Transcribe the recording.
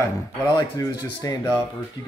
What I like to do is just stand up, or you